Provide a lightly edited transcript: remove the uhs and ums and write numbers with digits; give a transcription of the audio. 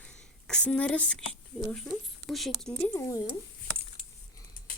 Kısımlara sıkıştırıyorsunuz. Bu şekilde oluyor.